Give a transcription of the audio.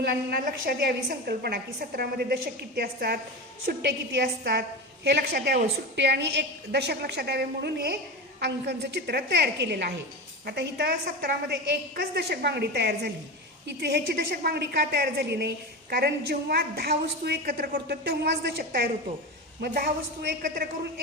मुलांना लक्षात यावी संकल्पना की 17मध्ये दशक किती असतात, सुट्टे किती असतात हे लक्षात यावं. सुट्टे आणि एक दशक लक्षात यावे म्हणून हे अंकांचं चित्र तयार केलेलं आहे. आता इथं 17मध्ये एकच दशक बांगडी तयार झाली. इथे ह्याची दशक बांगडी का तयार झाली नाही? कारण जेव्हा 10 वस्तू एकत्र करतो तेव्हाच दशक तयार होतो. मग 10 वस्तू एकत्र करून.